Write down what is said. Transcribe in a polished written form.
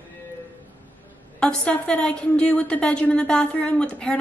Of stuff that I can do with the bedroom and the bathroom with the paranormal.